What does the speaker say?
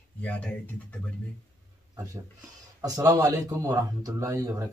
Yaada itti daddabalime. Abshir. Assalaamu alaikum warahmatullahi wabarakatuh.